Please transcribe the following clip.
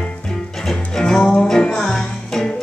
Oh my.